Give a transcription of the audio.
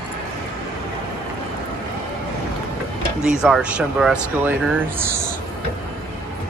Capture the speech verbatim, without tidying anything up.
These are Schindler escalators.